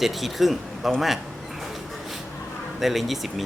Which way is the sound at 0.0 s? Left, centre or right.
Centre.